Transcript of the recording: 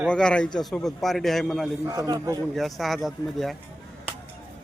वगाराईच्या सोबत पारडी आहे म्हणाले मित्रांनो, बघून घ्या, सहा दातमध्ये आहे.